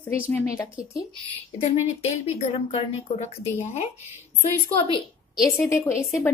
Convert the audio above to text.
Fridge में मैं रखी थी। इधर मैंने तेल भी गरम करने को रख दिया है। सो इसको अभी ऐसे देखो, ऐसे।